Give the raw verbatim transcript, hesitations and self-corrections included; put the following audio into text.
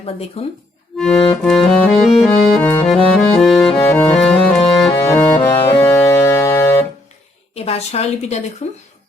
একবার দেখুন। এবার স্বরলিপিটা দেখুন।